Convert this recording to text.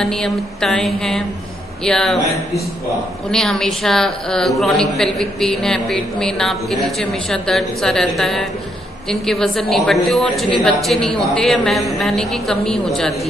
अनियमितताएं हैं या उन्हें हमेशा chronic pelvic pain है, पेट में नाभ के नीचे हमेशा दर्द सा रहता है, जिनके वजन नहीं बढ़ते और जिन्हें बच्चे नहीं होते या महीने की कमी हो जाती।